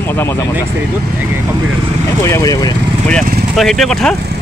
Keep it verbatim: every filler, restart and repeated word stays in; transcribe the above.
মজা মজা মজা। নেক্সট হেৰিটোত কমপ্লিট আছে। এই বঢ়িয়া বঢ়িয়া বঢ়িয়া বঢ়িয়া। তো সেইটোৱে কথা।